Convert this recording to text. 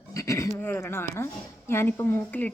വേറൊരെണ്ണമാണ്. ഞാനിപ്പോൾ മൂക്കിലിട്ട്.